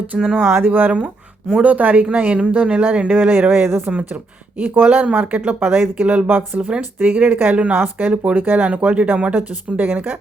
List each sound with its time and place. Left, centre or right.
0.4 s speech: right
3.9 s speech: right
6.6 s speech: right
7.8 s speech: right
8.1 s speech: right
9.3 s speech: right